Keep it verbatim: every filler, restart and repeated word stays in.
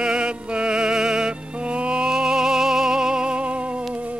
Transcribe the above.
dejar.